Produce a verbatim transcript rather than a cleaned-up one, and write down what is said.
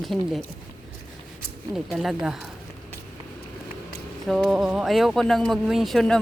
Hindi. Hindi talaga. So, ayaw ko nang mag-mention ng.